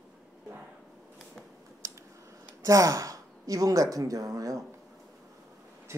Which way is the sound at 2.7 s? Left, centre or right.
Right.